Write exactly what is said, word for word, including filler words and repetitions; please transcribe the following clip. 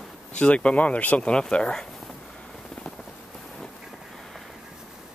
She's like, but Mom, there's something up there.